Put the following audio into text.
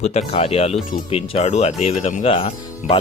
అద్భుత కార్యాలు చూపించాడు. అదేవిధంగా.